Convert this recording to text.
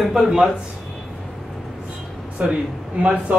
Simple merge sort.